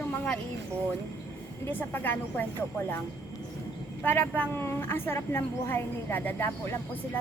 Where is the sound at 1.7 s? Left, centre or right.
Left.